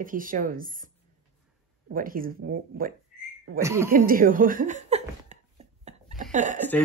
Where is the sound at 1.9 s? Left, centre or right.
Right.